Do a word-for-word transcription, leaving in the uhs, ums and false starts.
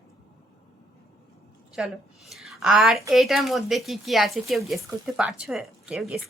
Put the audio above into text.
চলো, আর এইটার মধ্যে কি কি আছে কেউ গেস করতে পারছো? কেউ গেস?